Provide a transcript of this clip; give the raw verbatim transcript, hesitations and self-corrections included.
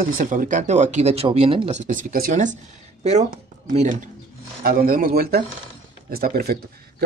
Dice el fabricante, o aquí de hecho vienen las especificaciones, pero miren, a donde demos vuelta está perfecto.